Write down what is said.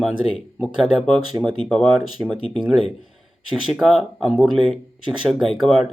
मांजरे, मुख्याध्यापक श्रीमती पवार, श्रीमती पिंगळे, शिक्षिका आंबुर्ले, शिक्षक गायकवाड.